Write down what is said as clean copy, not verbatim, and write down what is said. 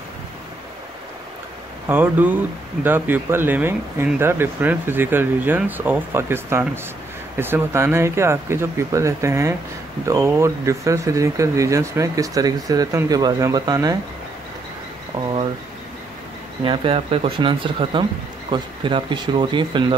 How do the people living in the different physical regions of Pakistan. इसमें बताना है कि आपके जो पीपल रहते हैं तो वो different physical regions में किस तरीके से रहते हैं, उनके बारे में बताना है। और यहाँ पे आपका क्वेश्चन आंसर ख़त्म। फिर आपकी शुरू होती है फिल।